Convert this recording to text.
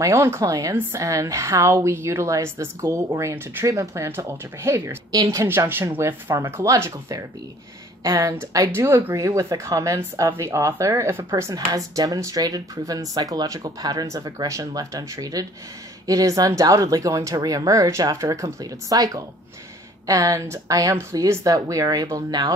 My own clients and how we utilize this goal-oriented treatment plan to alter behaviors in conjunction with pharmacological therapy. And I do agree with the comments of the author. If a person has demonstrated proven psychological patterns of aggression left untreated, it is undoubtedly going to reemerge after a completed cycle. And I am pleased that we are able now